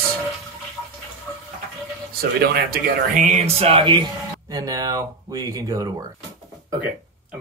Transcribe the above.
So we don't have to get our hands soggy. And now we can go to work. Okay.